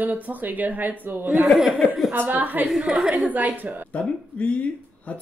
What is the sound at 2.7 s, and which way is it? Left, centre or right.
Speech, centre.